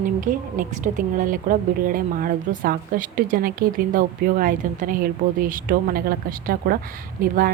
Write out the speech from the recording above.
ನಿಮಗೆ ನೆಕ್ಸ್ಟ್ ತಿಂಗಳಲ್ಲೇ ಕೂಡ ಬಿಡುಗಡೆ ಮಾಡಿದ್ರು. ಸಾಕಷ್ಟು ಜನಕ್ಕೆ ಇದರಿಂದ ಉಪಯೋಗ ಆಯಿತು ಅಂತಲೇ ಹೇಳ್ಬೋದು. ಎಷ್ಟೋ ಮನೆಗಳ ಕಷ್ಟ ಕೂಡ ನಿವಾರಣೆ.